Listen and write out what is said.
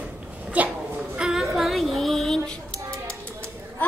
Yeah, I'm flying.